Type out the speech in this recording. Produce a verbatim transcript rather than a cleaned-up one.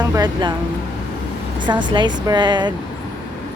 Bread lang. Isang slice bread.